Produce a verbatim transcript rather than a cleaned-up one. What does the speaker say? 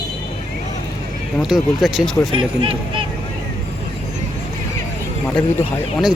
এর মধ্যে goalkeeper change করে ফেললো কিন্তু। মাঠে কিন্তু হাই অনেক।